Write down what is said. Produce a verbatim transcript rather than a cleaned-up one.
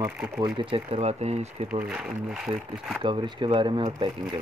आपको खोल के चेक करवाते हैं इसके अंदर से इसकी कवरेज के बारे में और पैकिंग के।